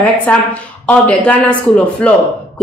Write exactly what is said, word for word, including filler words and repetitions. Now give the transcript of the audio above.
Director of the Ghana School of Law.